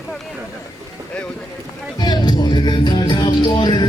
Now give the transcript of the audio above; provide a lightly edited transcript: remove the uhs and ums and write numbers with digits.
পরের জায়গা পরের।